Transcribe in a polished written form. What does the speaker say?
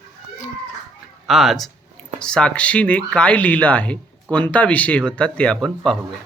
आज साक्षीने काय लिहिलं आहे, कोणता विषय होता ते आपण पाहूया.